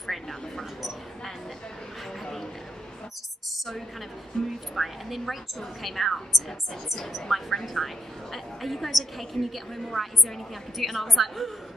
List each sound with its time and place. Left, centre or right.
0.0 s a sound: centre
4.3 s speech: left
4.7 s a woman's voice: centre